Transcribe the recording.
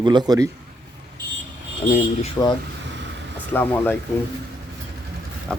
গুলো করি। আমি এমডি সোহাগ, আসসালামু আলাইকুম।